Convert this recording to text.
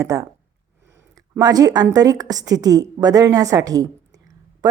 माझी आंतरिक स्थिती बदलण्यासाठी.